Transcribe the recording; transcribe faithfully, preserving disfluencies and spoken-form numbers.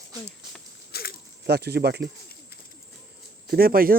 प्लास्टिकची बाटली ती नाही पाहिजे ना.